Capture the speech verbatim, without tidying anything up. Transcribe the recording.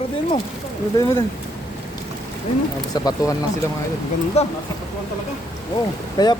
Sabihin mo. Sabihin mo din. Ayun. Ah, sa batuhan lang sila mga idol. Ang ganda. Nasa batuhan talaga. Oo. Kaya.